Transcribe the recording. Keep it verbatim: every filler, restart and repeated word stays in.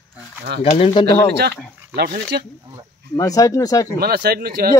ଗାଲିନ ତନ୍ତେ ହବ। लाउठा नीचे। मा साइड नु साइड। मला साइड नु।